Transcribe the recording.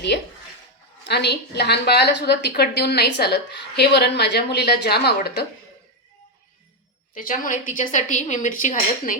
आणि लहान बाळाला सुद्धा तिखट देऊन नाही चालत. हे वरण माझ्या मुलीला जाम आवडतं, त्याच्यामुळे तिच्यासाठी मी मिरची घालत नाही.